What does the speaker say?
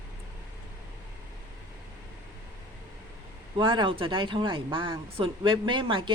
ว่าเราจะได้เท่าไหร่บ้าง ส่วนเว็บ Market